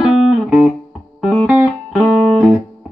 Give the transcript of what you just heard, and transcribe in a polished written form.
(no speech)